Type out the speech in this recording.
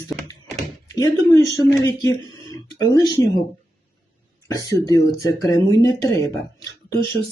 Я думаю, що навіть і лишнього сюди оце крему й не треба, тому що